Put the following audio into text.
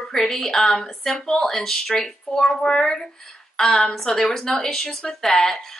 Pretty simple and straightforward. So there was no issues with that.